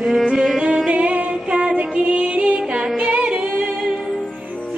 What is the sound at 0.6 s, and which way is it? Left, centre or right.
Music, centre.